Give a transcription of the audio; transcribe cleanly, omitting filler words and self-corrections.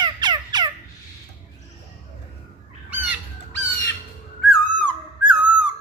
(no speech)